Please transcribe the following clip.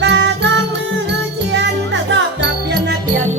สองมือเชียน ถ้าชอบจะเปลี่ยนนะเปลี่ยน